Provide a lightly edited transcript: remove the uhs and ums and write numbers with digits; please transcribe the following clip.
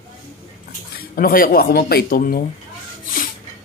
Ano kaya ko ako magpaitom, no?